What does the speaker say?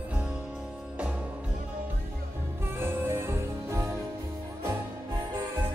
(no speech)